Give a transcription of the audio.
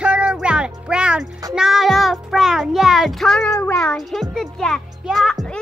Turn around, round, not a frown. Yeah, turn around, hit the jack. Yeah.